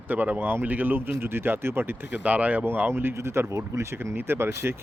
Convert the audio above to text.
পারে এবং আওয়ামী লীগের লোকজন যদি জাতীয় পার্টি থেকে দাঁড়ায় এবং আওয়ামী লীগ যদি তার ভোটগুলি সেখানে নিতে পারে, সে